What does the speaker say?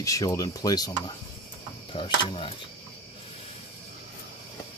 Shield in place on the power steering rack.